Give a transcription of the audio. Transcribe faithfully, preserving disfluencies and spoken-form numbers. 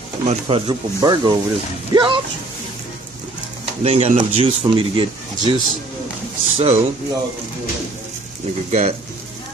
My quadruple burger over this biatch. They ain't got enough juice for me to get juice. So, nigga got.